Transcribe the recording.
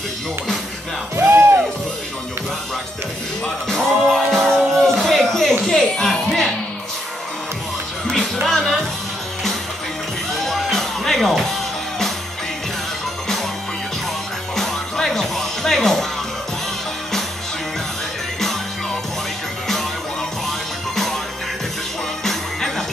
Ignore you. Now every day is putting on your black racks day. Окей, ответ. Светлана. Лего. Лего, Лего. Это.